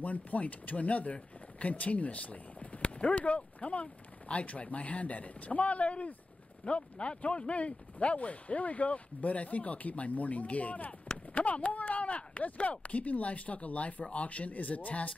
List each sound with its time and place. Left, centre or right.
0.0 s speech: left
11.5 s chop: left
12.7 s speech: left